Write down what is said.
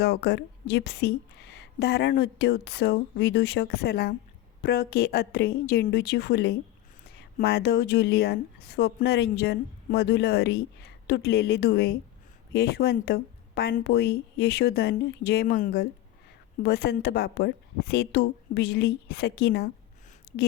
गावकर, Gypsy, धारा नृत्य उत्सव, विदूषक सलाम, प्र. के. अत्रे, झेंडूची फुले, माधव ज्युलियन, स्वप्नरंजन, मधुलहरी, तुटलेले दुवे, यशवंत, पाणपोई, यशोधन, जयमंगल, वसंत बापट, सेतू, बिजली, सकीना.